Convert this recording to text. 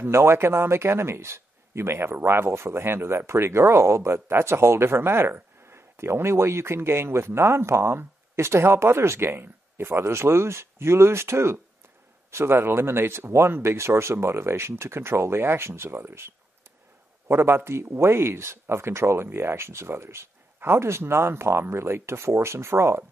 No economic enemies. You may have a rival for the hand of that pretty girl, but that's a whole different matter. The only way you can gain with non-POM is to help others gain. If others lose, you lose too. So that eliminates one big source of motivation to control the actions of others. What about the ways of controlling the actions of others? How does non-POM relate to force and fraud?